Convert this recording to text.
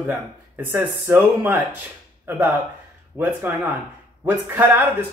Them. It says so much about what's going on. What's cut out of this